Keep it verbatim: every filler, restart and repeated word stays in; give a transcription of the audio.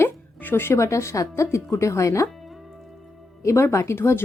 সর্ষে বাটার স্বাদটা তিতকুটে হয় না। এবার বাটি ধোয়া।